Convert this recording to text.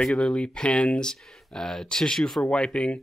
Regularly, pens, tissue for wiping.